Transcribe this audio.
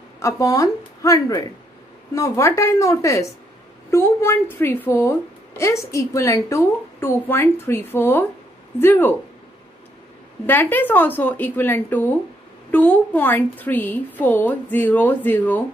Upon 100. Now what I notice, 2.34 is equivalent to 2.340. That is also equivalent to 2.3400.